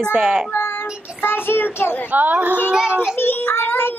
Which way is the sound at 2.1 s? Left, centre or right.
Right.